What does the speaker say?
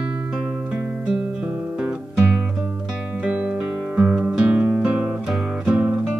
(no speech)